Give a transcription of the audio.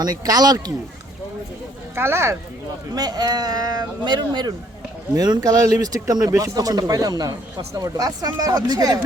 মানে কালার কি? Colour maroon, maroon. Maroon colour লিপস্টিকটা আপনি বেশি পছন্দ করেন? 5 নম্বর হচ্ছে।